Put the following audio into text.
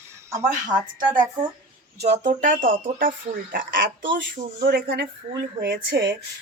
আমার হাতটা দেখো, যতটা ততটা ফুলটা, এত সুন্দর এখানে ফুল হয়েছে।